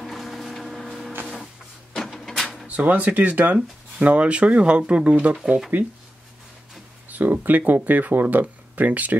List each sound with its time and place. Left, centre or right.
0.0 s a sound: centre
2.0 s printer: centre
2.6 s speech: right
5.7 s speech: right
7.1 s speech: right